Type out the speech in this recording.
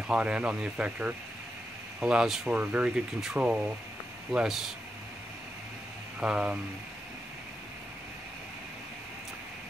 Hot end on the effector allows for very good control, less